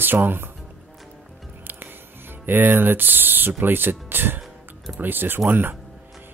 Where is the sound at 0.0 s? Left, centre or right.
Right.